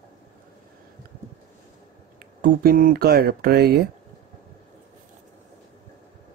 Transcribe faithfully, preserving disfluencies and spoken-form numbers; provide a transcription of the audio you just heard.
To pin का adapter है ये।